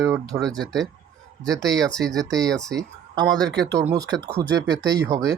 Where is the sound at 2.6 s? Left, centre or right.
Centre.